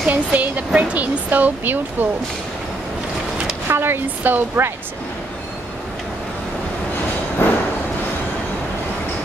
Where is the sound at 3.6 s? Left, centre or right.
Right.